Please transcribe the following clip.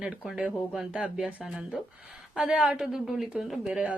ನಡ್ಕೊಂಡೇ ಹೋಗುವಂಥ ಅಭ್ಯಾಸ ನಂದು. ಅದೇ ಆಟೋ ದುಡ್ಡು ಉಳಿತು ಅಂದರೆ ಬೇರೆ.